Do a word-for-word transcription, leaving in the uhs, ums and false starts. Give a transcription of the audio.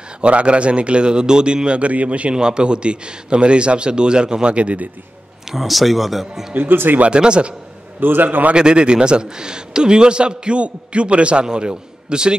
और आगरा से निकले थे तो दो दिन में अगर ये मशीन वहाँ पे होती तो मेरे हिसाब से दो हज़ार कमा के दे देती। हाँ सही बात है आपकी। बिल्कुल सही बात है ना सर, दो हज़ार कमा के दे देती ना सर। तो व्यूअर्स आप क्यों क्यों परेशान हो रहे हो? दूसरी।